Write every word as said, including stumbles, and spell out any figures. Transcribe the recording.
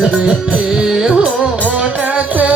কেহ না।